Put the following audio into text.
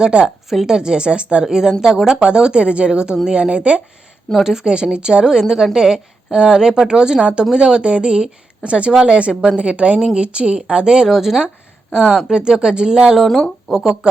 మొదట ఫిల్టర్ చేసేస్తారు. ఇదంతా కూడా 10వ తేదీ జరుగుతుంది అని అయితే నోటిఫికేషన్ ఇచ్చారు. ఎందుకంటే రేపటి రోజున 9వ తేదీ సచివాలయ సిబ్బందికి ట్రైనింగ్ ఇచ్చి అదే రోజున ప్రతి ఒక్క జిల్లాలోనూ ఒక్కొక్క